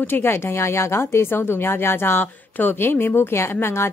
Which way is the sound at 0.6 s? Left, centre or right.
Left.